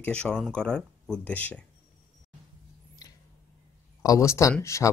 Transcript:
স্মরণ করার উদ্দেশ্যে। অবস্থান।